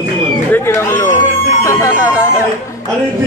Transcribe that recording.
Dikit lang lo. I didn't.